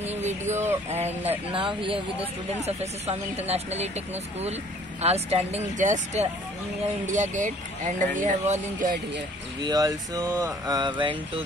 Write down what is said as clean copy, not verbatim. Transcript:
New video, and now here with the students of SS Swami International Techno School are standing just near India Gate, and we have all enjoyed here. We also went to